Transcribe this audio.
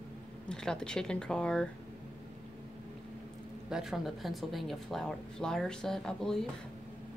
It's got the chicken car. That's from the Pennsylvania Flyer set, I believe.